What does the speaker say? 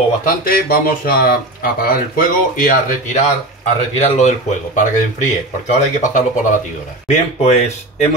Bastante, vamos a apagar el fuego y a retirarlo del fuego para que se enfríe, porque ahora hay que pasarlo por la batidora. Bien, pues hemos